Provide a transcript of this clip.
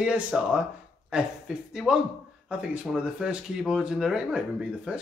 TSR F51. I think it's one of the first keyboards in the it might even be the first